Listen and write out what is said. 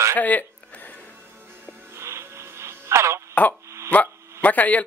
Hej. Hallå? Ja, vad kan jag hjälpa?